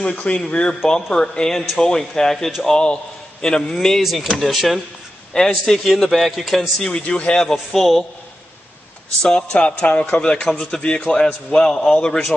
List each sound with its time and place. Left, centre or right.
0.0 s speech: left
0.8 s speech: centre
5.3 s speech: centre
6.8 s speech: left
7.5 s speech: centre
9.2 s speech: centre
10.4 s speech: centre